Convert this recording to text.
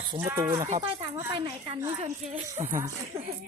ซุ้มประตูนะครับ พี่ต้อยถามว่าไปไหนกันไม่ชวนเค้ก